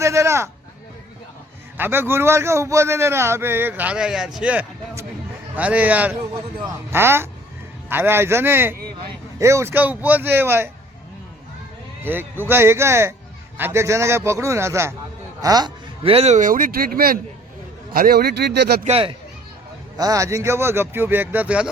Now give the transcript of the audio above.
है तेरा? अबे, गुरुवार का उपवास है तेरा. अबे, ये खा रहा है यार, छे. अरे यार, हाँ, अरे ऐसा नहीं, ये उसका उपवास है भाई. हे तू काय, हे काय अध्यक्षांना काय पकडून असा? हा वेळ एवढी ट्रीटमेंट, अरे एवढी ट्रीट देतात काय? हा अजिंक्य बघ, गपचूप एकदाच.